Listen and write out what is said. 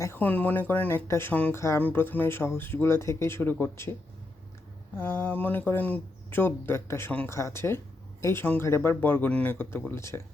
এখন মনে করেন একটা সংখ্যা, আমি প্রথমে সহজগুলো থেকেই শুরু করছি। মনে করেন 14 একটা সংখ্যা আছে, এই সংখ্যার এবার বর্গ নির্ণয় করতে বলেছে।